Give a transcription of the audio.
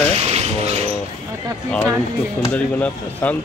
है और उसको सुंदर ही बनाता है, शांत।